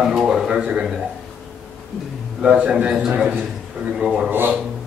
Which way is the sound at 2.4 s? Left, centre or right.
Centre.